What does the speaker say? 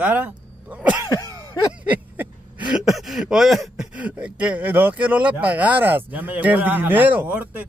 Oye, que no la pagaras. Ya me llegó que el dinero. A la corte.